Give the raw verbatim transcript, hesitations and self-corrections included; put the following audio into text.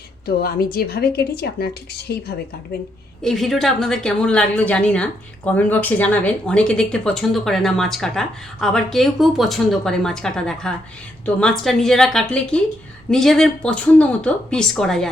তো আমি যেভাবে কেটেছি আপনারা ঠিক সেইভাবে কাটবেন। এই ভিডিওটা আপনাদের কেমন লাগলো জানি না, কমেন্ট বক্সে জানাবেন। অনেকে দেখতে পছন্দ করে না মাছ কাটা, আবার কেউ কেউ পছন্দ করে মাছ কাটা দেখা। তো মাছটা নিজেরা কাটলে কি নিজেদের পছন্দ মতো পিস করা যায়।